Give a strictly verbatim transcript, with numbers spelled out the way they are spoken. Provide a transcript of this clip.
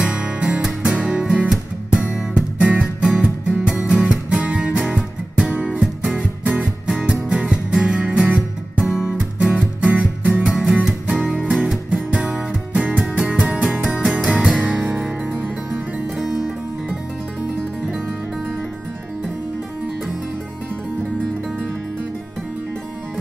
(no speech)